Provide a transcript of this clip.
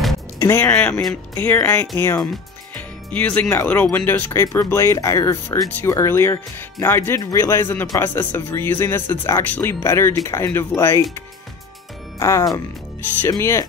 And here I am using that little window scraper blade I referred to earlier. Now, I did realize in the process of reusing this, it's actually better to kind of like shimmy it.